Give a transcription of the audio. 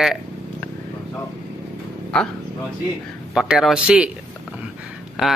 Rossi. Pakai Rossi. Nah,